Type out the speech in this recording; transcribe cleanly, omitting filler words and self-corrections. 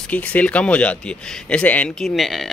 की सेल कम हो जाती है। जैसे एन की।